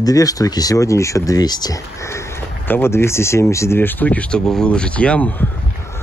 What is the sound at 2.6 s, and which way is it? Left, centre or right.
Speech, left.